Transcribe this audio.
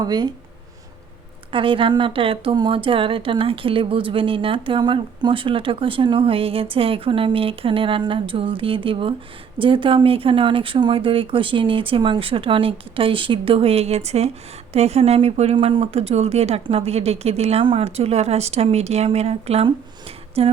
হবে। আর এই রান্নাটা এত মজার, এটা না খেলে বুঝবেনই না। তো আমার মশলাটা কষানো হয়ে গেছে, এখন আমি এখানে রান্নার ঝোল দিয়ে দিব। যেহেতু আমি এখানে অনেক সময় ধরে কষিয়ে নিয়েছি, মাংসটা অনেকটাই সিদ্ধ হয়ে গেছে। তো এখানে আমি পরিমাণ মতো ঝোল দিয়ে ঢাকনা দিয়ে ডেকে দিলাম আর চুলার আঁচটা মিডিয়ামে রাখলাম যেন।